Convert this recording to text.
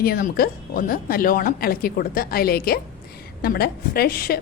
ഇനി നമുക്ക് ഒന്ന് നല്ലോണം ഇളക്കി കൊടുത്ത് അതിലേക്ക് നമ്മുടെ ഫ്രഷ്